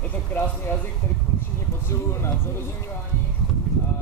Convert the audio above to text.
Je to krásný jazyk, který všichni potřebují na porozumívání.